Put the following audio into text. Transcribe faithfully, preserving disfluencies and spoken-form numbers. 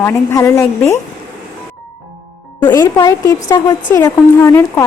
অনেক ভালো লাগবে। তো এরপরের টিপসটা হচ্ছে এরকম ধরনের।